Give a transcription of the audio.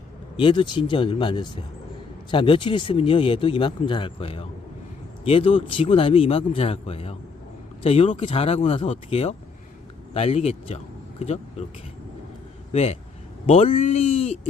얘도 진 지 얼마 안 됐어요. 자, 며칠 있으면요, 얘도 이만큼 자랄 거예요. 얘도 지고 나면 이만큼 자랄 거예요. 자, 요렇게 자라고 나서 어떻게 해요? 날리겠죠. 그죠? 요렇게. 왜? 멀리.